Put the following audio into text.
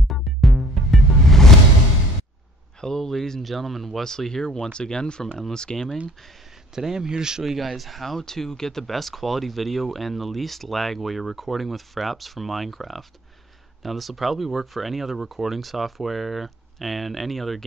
Hello ladies and gentlemen, Wesley here once again from Endless Gaming. Today I'm here to show you guys how to get the best quality video and the least lag while you're recording with Fraps for Minecraft. Now this will probably work for any other recording software and any other game.